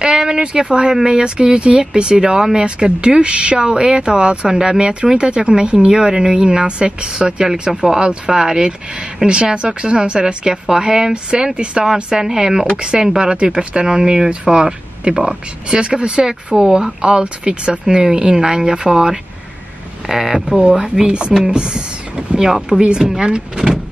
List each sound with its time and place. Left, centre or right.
0.0 s a sound: centre
1.0 s speech: centre
7.8 s speech: centre